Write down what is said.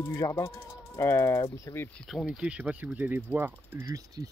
Du jardin. Vous savez, les petits tourniquets, je sais pas si vous allez voir juste ici.